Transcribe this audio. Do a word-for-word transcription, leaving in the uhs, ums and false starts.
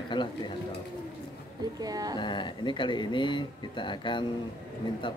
Kalau di. Jadi kayak Nah, ini kali ini kita akan minta.